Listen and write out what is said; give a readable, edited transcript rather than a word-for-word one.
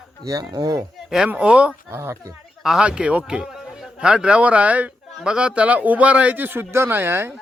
MO. MO. आहा के. आहा के, okay. हा ड्रायव्हर आहे बघा, त्याला उभा राहायची सुद्धा नाही आहे.